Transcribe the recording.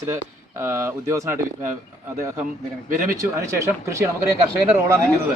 ഉദ്യോഗസ്ഥനായിട്ട് അദ്ദേഹം വിരമിച്ചു. അതിനുശേഷം കൃഷി, നമുക്കറിയാം കർഷകന്റെ റോളാണ് നിൽക്കുന്നത്.